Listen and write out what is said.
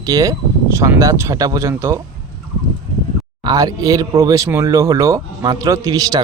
সন্ধ্যা 6টা পর্যন্ত। আর এর প্রবেশ মূল্য হলো মাত্র 30 টাকা।